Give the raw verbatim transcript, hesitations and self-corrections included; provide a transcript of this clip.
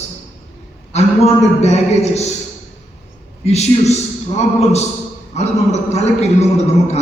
Unwanted baggages, issues, problems, അത് നമ്മുടെ തലയ്ക്കിരുന്നുകൊണ്ട് നമുക്ക്.